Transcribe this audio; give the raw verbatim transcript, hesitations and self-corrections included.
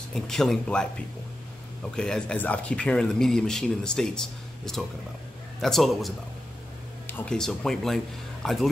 And killing black people. Okay, as, as I keep hearing the media machine in the States is talking about. That's all it was about. Okay, so point blank, I deleted.